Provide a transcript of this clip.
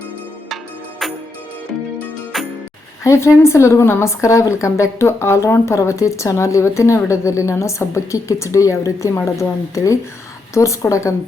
Hi friends, ಎಲ್ಲರಿಗೂ ನಮಸ್ಕಾರ. Welcome back to all round Parvathi channel. ಇವತ್ತಿನ ವಿಡಿಯೋದಲ್ಲಿ ನಾನು ಸಬ್ಬಕ್ಕಿ ಕಿಚಡಿ ಯಾವ ರೀತಿ ಮಾಡೋದು ಅಂತೇಳಿ ತೋರಿಸ್ಕೊಡಕ್ಕಂತ.